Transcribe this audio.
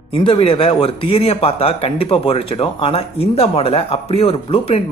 இந்த வீடியோவை ஒரு தியரியை பார்த்தா கண்டிப்பா போர் அடிச்சிடும். ஆனா இந்த மாடலை அப்படியே ஒரு ப்ளூ பிரிண்ட்.